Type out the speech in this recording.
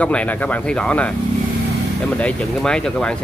Góc này nè các bạn thấy rõ nè. Để mình để chừng cái máy cho các bạn.